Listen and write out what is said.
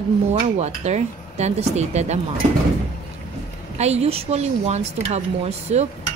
More water than the stated amount. I usually want to have more soup.